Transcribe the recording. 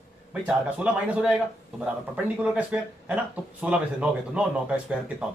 भाई 4 का 16 माइनस हो जाएगा तो बराबर परपेंडिकुलर का स्क्वायर है ना, तो 16 में से 9 गए तो 9, 9 का स्क्वायर कितना होता है?